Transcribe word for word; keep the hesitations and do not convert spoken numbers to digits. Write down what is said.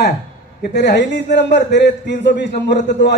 कि तेरे है ही नहीं इतने नंबर, तेरे तीन सौ बीस नंबर होते तो।